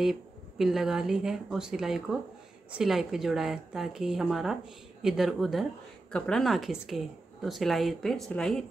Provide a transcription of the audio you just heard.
ये पिन लगा ली है और सिलाई को सिलाई पे जोड़ा है ताकि हमारा इधर उधर कपड़ा ना खिसके, तो सिलाई पे सिलाई।